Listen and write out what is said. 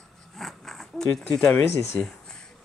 Tu t'amuses ici?